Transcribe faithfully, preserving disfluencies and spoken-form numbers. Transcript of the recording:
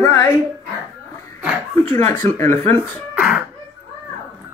Ray, would you like some elephant?